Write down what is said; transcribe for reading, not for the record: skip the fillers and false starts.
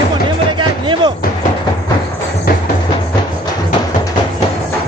नींबू लेके आए, नींबू।